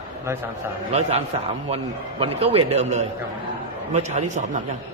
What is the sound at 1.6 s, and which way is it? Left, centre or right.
A man's voice, right.